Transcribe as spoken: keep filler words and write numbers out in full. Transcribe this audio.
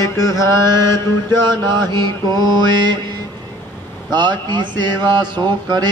एक है दूजा नाही कोए, ताकी सेवा सो करे।